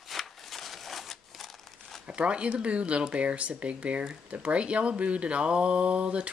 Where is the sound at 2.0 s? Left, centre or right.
Right.